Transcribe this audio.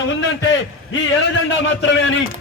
ఉందంటే ఈ ఎర్రజెండా మాత్రమే అని.